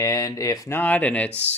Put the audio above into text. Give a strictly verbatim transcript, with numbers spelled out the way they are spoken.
And if not, and it's